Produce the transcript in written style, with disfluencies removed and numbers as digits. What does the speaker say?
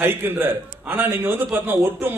ஹைக்குன்றாரு. ஆனா நீங்க வந்து பார்த்தீங்கன்னா ஒட்டு.